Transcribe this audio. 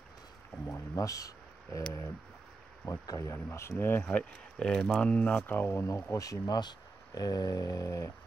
思います。もう一回やりますね。はい。真ん中を残します。